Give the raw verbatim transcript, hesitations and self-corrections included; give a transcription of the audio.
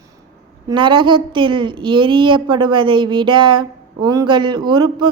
நரகத்தில் எரியப்படுவதை விட உங்கள் உறுப்பு.